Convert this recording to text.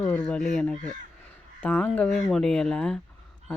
ஒரு வலி எனக்கு தாங்கவே முடியலை.